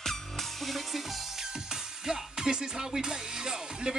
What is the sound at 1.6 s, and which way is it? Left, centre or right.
Music, centre.